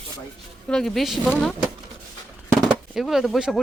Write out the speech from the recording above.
এগুলো কি বেশি বড় না? এগুলো তো বসে।